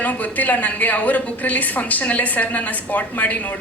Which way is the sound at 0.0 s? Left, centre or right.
Left.